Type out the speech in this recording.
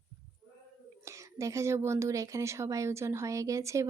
দেখা যাও বন্ধুরা, এখানে সবাই ওজন হয়ে গেছে।